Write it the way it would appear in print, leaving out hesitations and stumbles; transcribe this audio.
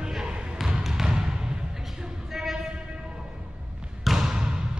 Service.